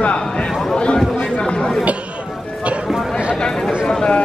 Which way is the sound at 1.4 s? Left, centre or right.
Left.